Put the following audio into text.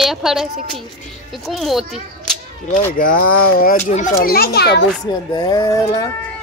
Aí aparece aqui. Fica um monte. Que legal, olha a Jennifer ali com a bolsinha dela.